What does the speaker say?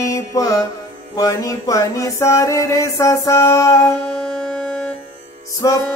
प पनी पनी सारे रे सा सा.